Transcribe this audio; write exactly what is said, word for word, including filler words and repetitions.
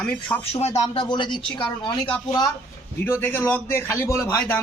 আমি সব সময় দামটা বলে দিচ্ছি, কারণ অনেক আপুরা ভিডিও থেকে লক দিয়ে খালি বলে ভাই দাম।